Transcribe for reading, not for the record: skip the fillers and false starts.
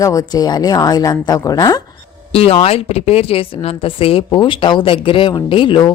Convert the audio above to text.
వచ్చేయాలి ఆయిల్ అంతా కూడా. ఈ ఆయిల్ ప్రిపేర్ చేస్తున్నంతసేపు స్టవ్ దగ్గరే ఉండి లో